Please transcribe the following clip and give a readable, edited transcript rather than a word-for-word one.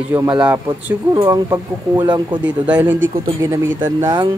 Medyo malapot. Siguro ang pagkukulang ko dito dahil hindi ko to ginamitan ng